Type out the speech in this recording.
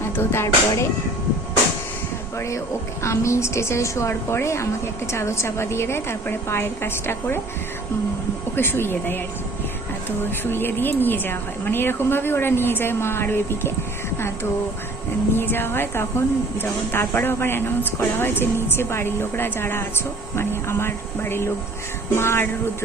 তো তারপরে তারপরে ওকে আমি স্ট্রেচারে শোয়ার পরে আমাকে একটা চাদর চাপা দিয়ে দেয়, তারপরে পায়ের কাজটা করে ওকে শুইয়ে দেয় আর কি। তো শুইয়ে দিয়ে নিয়ে যাওয়া হয়, মানে এরকমভাবেই ওরা নিয়ে যায় মা আর বেবিকে। তো নিয়ে যাওয়া হয় তখন, যখন তারপরে আবার অ্যানাউন্স করা হয় যে নিচে বাড়ির লোকরা যারা আছো, মানে আমার বাড়ির লোক, মা আর রুদ্র।